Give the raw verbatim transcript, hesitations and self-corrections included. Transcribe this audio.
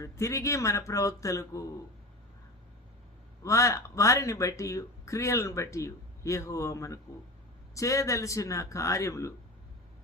తిరిగి మన ప్రవక్తలకు వా వారిని బట్టి, క్రియలను బట్టి యెహోవా మనకు చేయదలిచిన కార్యములు.